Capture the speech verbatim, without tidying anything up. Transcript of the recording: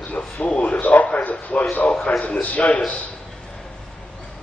No food, there was all kinds of ploys, all kinds of nisyonis.